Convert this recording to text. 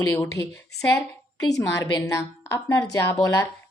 বলে ওঠে, sir please মারবেন না, আপনার যা বলার।